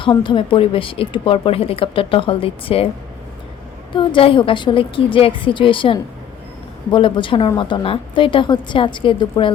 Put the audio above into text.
থমথমে পরিবেশ, একটু পরপর হেলিকপ্টার টহল দিচ্ছে। তো যাই হোক, আসলে কি যে এক সিচুয়েশন বলে বোঝানোর মতো না। তো এটা হচ্ছে আজকে দুপুরে।